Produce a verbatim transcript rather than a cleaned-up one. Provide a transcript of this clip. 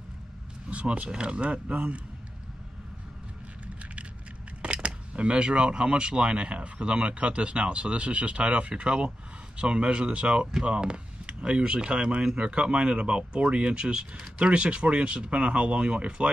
So once I have that done, I measure out how much line I have, because I'm gonna cut this now. So this is just tied off your treble. So I'm gonna measure this out. Um, I usually tie mine or cut mine at about forty inches, thirty-six, forty inches, depending on how long you want your fly.